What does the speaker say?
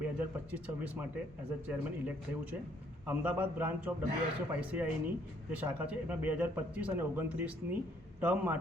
2025-26 માટે as a chairman elect થયું છે. અમદાવાદ બ્રાન્ચ ઓફ ડબ્લ્યુએસએફ આઈસીએઆઈની જે શાખા છે, એમાં 2025 અને 29ની ટર્મ માટે.